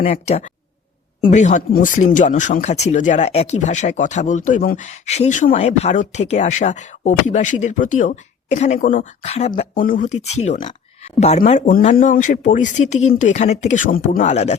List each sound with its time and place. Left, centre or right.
0.0 s speech: left